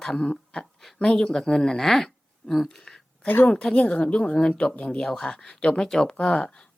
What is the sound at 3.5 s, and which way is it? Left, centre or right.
Speech, centre.